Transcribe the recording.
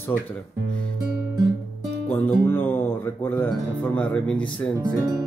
Otra. Cuando uno recuerda en forma reminiscente,